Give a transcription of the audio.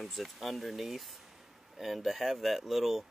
It's underneath, and to have that little